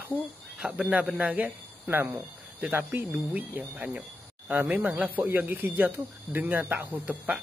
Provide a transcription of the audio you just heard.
Hok benar-benar ke namo. Tetapi duit yang banyok. Ha, memanglah puok yo gi kijo tu denge tak tahu tepak.